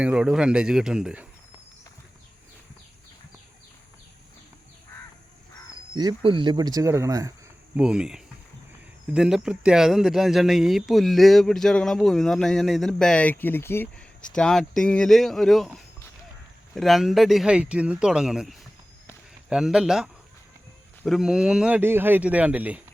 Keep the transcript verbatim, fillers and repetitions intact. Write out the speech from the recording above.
Road frontage കിട്ടുന്നുണ്ട്. ഈ പുല്ല് പിടിച്ച് കിടക്കണ ഭൂമി, ഇതിന്റെ പ്രത്യേകത എന്തിട്ടാന്ന് വെച്ചിട്ടുണ്ടെങ്കിൽ ഈ പുല്ല് പിടിച്ച് കിടക്കണ ഭൂമി എന്ന് പറഞ്ഞു കഴിഞ്ഞാൽ ഇതിന് ബാക്കിലേക്ക് സ്റ്റാർട്ടിങ്ങിൽ ഒരു രണ്ടടി ഹൈറ്റിൽ നിന്ന് തുടങ്ങണ്. രണ്ടല്ല, ഒരു മൂന്ന് അടി ഹൈറ്റ്. ഇതേ കണ്ടില്ലേ?